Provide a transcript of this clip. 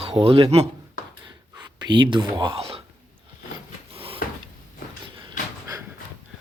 Ходимо в підвал.